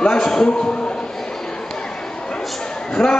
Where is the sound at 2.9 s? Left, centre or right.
Left.